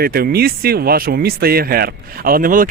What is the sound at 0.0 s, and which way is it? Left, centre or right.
Speech, right.